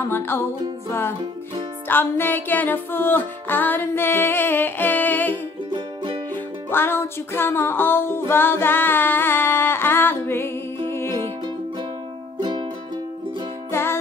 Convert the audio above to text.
Come on over. Stop making a fool out of me. Why don't you come on over, Valerie?